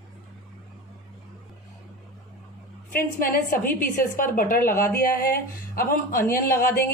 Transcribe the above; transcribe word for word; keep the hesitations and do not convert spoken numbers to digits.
Friends, मैंने सभी pieces पर बटर लगा दिया है। अब हम अनियन लगा देंगे।